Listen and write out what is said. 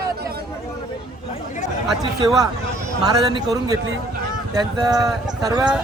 आजची सेवा महाराजांनी करून घेतली. त्यांचं सर्व.